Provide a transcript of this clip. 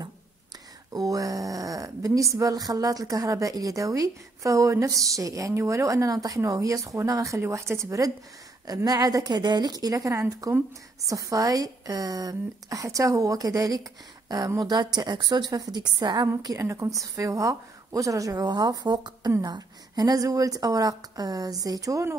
وبالنسبة للخلاط الكهربائي اليدوي فهو نفس الشيء، يعني ولو اننا نطحنوها وهي سخونة غنخليوها حتى تبرد، ما عدا كذلك الا كان عندكم صفاي حتى هو كذلك مضاد تأكسد، ففي ديك الساعة ممكن انكم تصفيوها وترجعوها فوق النار. هنا زولت أوراق الزيتون.